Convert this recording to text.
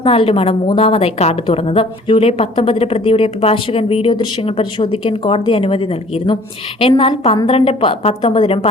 4-നുമാണ് മൂന്നാമതായി കാർഡ് തുറന്നത്. ജൂലൈ 19-ന് പ്രതിയുടെ അഭിഭാഷകൻ വീഡിയോ ദൃശ്യങ്ങൾ പരിശോധിക്കാൻ കോടതി അനുമതി നൽകിയിരുന്നു. എന്നാൽ 12:19-നും.